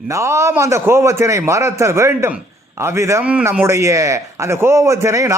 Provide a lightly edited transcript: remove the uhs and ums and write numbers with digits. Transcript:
நாம் அந்த கோபத்தினை மறத்தல் வேண்டும். அவ்விதம் நம்முடைய அந்த கோபத்தினை.